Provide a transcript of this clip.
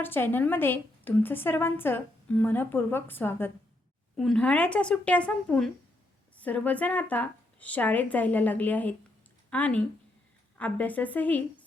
चॅनलमध्ये तुमचं सर्वांचं मनपूर्वक स्वागत. उन्हाळ्याच्या सुट्ट्या संपून सर्वजण आता शाळेत जायला लागले आहेत आणि अभ्यासासही.